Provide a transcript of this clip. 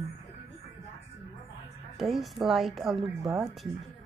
Tastes like alugbati.